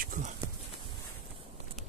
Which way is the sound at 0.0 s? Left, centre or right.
Right.